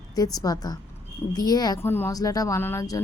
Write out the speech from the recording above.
তেজপাতা দিয়ে এখন মশলাটা বানানোর জন্য।